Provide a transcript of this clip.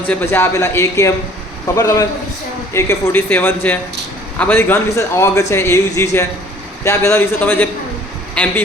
છે, પછી આ પેલા AKM, ખબર તમે, AK-47 છે. આ બધી ગન વિશે, ઓગ છે, AUG છે, ત્યાં બધા વિશે તમે જે MP.